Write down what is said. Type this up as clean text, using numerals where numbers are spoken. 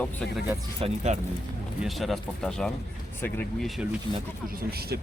Segregacji sanitarnej. Jeszcze raz powtarzam, segreguje się ludzi na tych, którzy są szczepieni.